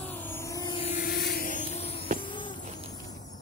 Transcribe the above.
(no speech)